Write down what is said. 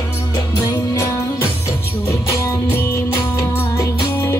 बना छोड़ा में मायर।